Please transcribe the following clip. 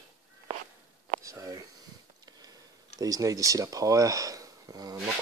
So these need to sit up higher. I'm not